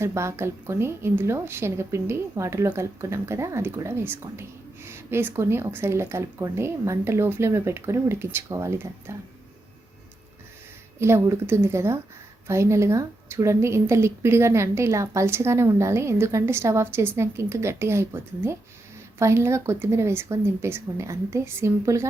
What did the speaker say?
బాగా కలుపుకొని ఇందులో శనగపిండి వాటర్లో కలుపుకున్నాం కదా, అది కూడా వేసుకోండి. వేసుకొని ఒకసారి ఇలా కలుపుకోండి. మంట లో ఫ్లేమ్లో పెట్టుకొని ఉడికించుకోవాలి ఇదంతా. ఇలా ఉడుకుతుంది కదా, ఫైనల్గా చూడండి ఇంత లిక్విడ్గానే, అంటే ఇలా పల్చగానే ఉండాలి, ఎందుకంటే స్టవ్ ఆఫ్ చేసినాక ఇంకా గట్టిగా అయిపోతుంది. ఫైనల్గా కొత్తిమీర వేసుకొని దింపేసుకోండి. అంతే, సింపుల్గా.